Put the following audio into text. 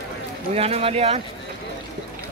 बुझाने वाली आंच।